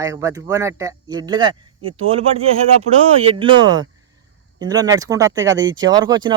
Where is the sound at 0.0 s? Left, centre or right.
Centre.